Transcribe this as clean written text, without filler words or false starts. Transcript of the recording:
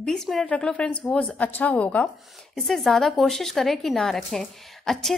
20 minute रख लो friends, वो अच्छा होगा। इससे ज़्यादा कोशिश करें कि ना रखें। अच्छे।